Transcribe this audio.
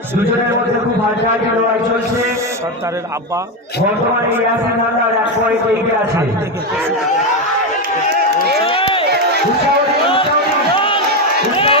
দুজনের মধ্যে খুব হাড্ডাহাড্ডি লড়াই চলছে। সর্দারের আব্বা। বর্তমানে ইয়াসিন হালদার 1 পয়েন্ট এগিয়ে আছে। থেকে উৎসাহ দিন, উৎসাহ দিন, উৎসাহ।